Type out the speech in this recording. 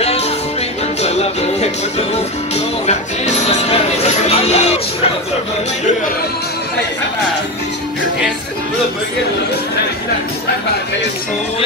Hey, high five. You're dancing a little bit. High five, dance.